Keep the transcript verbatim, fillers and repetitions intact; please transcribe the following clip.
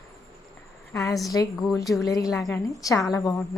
As like gold jewellery లాగానే చాలా బాగున్నాయి.